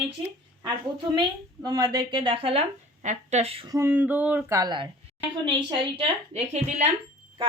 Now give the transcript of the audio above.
আর প্রথমেই তোমাদেরকে দেখালাম একটা সুন্দর কালার। এখন এই শাড়িটা রেখে দিলাম।